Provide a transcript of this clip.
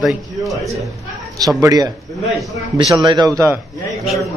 दाइ सब बढिया। विशाल दाइ त उता।